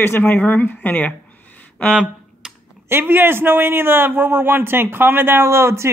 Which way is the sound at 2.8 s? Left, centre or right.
Right.